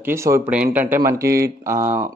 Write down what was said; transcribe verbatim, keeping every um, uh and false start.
So ఇప్పుడు ఏంటంటే మనకి.